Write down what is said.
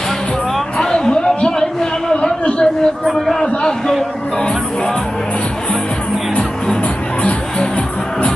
Alle Frötscher hinten an der Seite stehen, jetzt kommen Gas, Achtung!